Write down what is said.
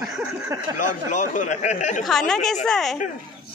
Blog हो रहा है। खाना कैसा है?